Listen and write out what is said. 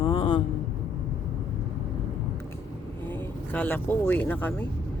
Okay. Kala ko uwi na kami.